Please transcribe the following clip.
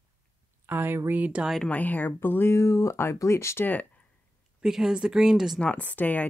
I re-dyed my hair blue. I bleached it because the green does not stay. I